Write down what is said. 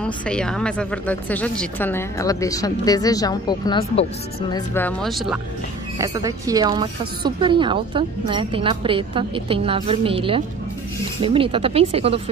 Amo C&A, mas a verdade seja dita, né? Ela deixa a desejar um pouco nas bolsas, mas vamos lá. Essa daqui é uma que tá super em alta, né? Tem na preta e tem na vermelha. Bem bonita. Até pensei quando eu fui